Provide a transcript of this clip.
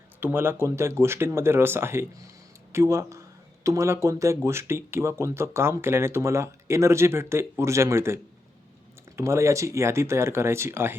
तुम्हाला कोणत्या गोष्टींमध्ये रस आहे किंवा तुम्हाला कोणत्या गोष्टी किंवा कोणतं काम केल्याने तुम्हाला एनर्जी भेटते, ऊर्जा मिळते, तुम्हाला याची यादी तयार करायची आहे.